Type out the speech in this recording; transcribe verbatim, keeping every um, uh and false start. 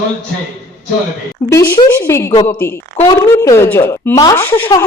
চলছে, চলবে। বিশেষ বিজ্ঞপ্তি, কর্মী প্রয়োজন, মাস।